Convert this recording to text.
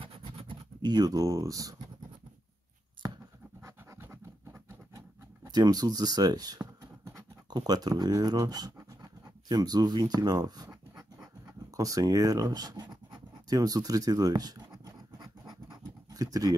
E o 12. Temos o 16 com 4 euros. Temos o 29 com 100 euros. Temos o 32 que teria